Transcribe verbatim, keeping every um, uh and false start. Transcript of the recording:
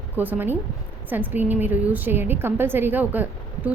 కోసమని సన్ స్క్రీన్ని మీరు యూజ్ చేయండి కంపల్సరీగా ఒక టూ.